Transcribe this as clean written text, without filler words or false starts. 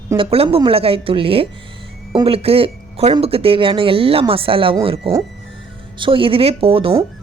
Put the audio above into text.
இந்த குழம்பு மிளகாய் தூள்லேயே உங்களுக்கு குழம்புக்கு தேவையான எல்லா மசாலாவும் இருக்கும். ஸோ இதுவே போதும்.